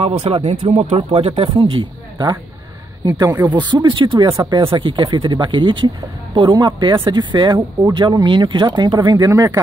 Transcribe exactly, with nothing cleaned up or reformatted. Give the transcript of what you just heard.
Você lá dentro e o motor pode até fundir, tá? Então eu vou substituir essa peça aqui que é feita de baquelite por uma peça de ferro ou de alumínio que já tem para vender no mercado.